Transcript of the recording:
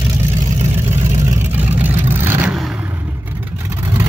(no speech)